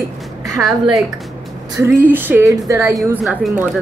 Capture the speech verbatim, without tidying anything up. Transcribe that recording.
Have like three shades that I use, nothing more than.